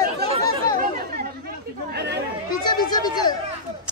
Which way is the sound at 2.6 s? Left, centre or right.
Centre.